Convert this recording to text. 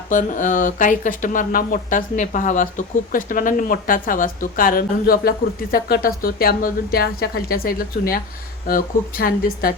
पण काही कस्टमरना मोठाच नेपा हवा असतो, खूप कस्टमरना मोठाच हवा असतो, कारण जो आपला कुर्तीचा कट असतो त्यामधून त्या अशा खालच्या साईडला चुन्या खूप छान दिसतात.